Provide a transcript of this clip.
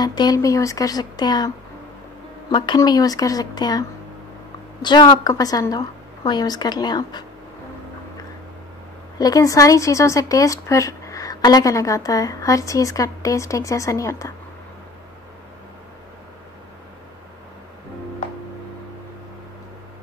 तेल भी यूज़ कर सकते हैं आप, मक्खन भी यूज़ कर सकते हैं आप, जो आपको पसंद हो वो यूज़ कर लें आप। लेकिन सारी चीज़ों से टेस्ट फिर अलग अलग आता है, हर चीज़ का टेस्ट एक जैसा नहीं होता।